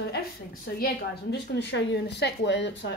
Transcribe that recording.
Everything. So yeah guys, I'm just going to show you in a sec what it looks like.